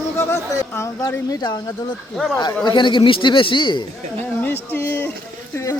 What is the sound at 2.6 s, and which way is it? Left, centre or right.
A man's voice, left.